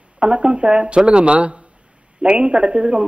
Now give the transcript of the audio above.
வணக்கம் சார். சொல்லுங்கம்மா. லைன் கிடைச்சது ரொம்ப.